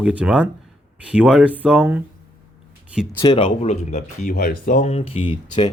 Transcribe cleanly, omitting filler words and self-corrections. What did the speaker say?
나오겠지만 비활성 기체라고 불러줍니다. 비활성 기체.